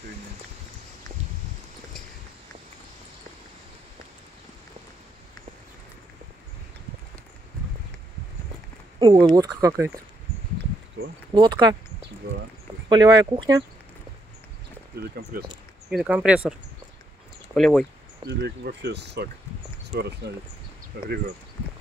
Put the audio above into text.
Ой, лодка какая-то. Кто? Лодка. Да. Полевая кухня. Или компрессор. Или компрессор полевой. Или вообще сак. Сварочный агрегат.